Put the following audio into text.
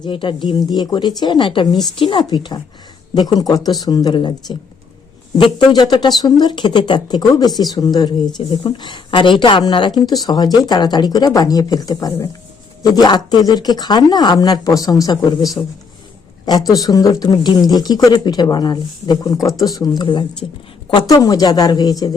যে এটা ডিম দিয়ে করেছে না এটা মিষ্টি না পিঠা, দেখুন কত সুন্দর লাগছে। দেখতেও যতটা সুন্দর, খেতে তার থেকেও বেশি সুন্দর হয়েছে দেখুন। আর এইটা আপনারা কিন্তু সহজেই তাড়াতাড়ি করে বানিয়ে ফেলতে পারবেন। যদি আত্মীয়দেরকে খান না, আপনার প্রশংসা করবে সব, এত সুন্দর তুমি ডিম দিয়ে কি করে পিঠে বানালে। দেখুন কত সুন্দর লাগছে, কত মজাদার হয়েছে।